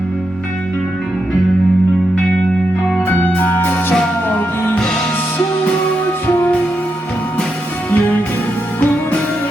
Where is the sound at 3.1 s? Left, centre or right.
Left.